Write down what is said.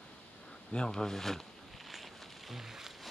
Viens, on va vers elle.